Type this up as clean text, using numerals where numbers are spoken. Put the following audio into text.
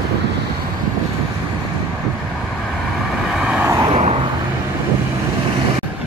(no speech)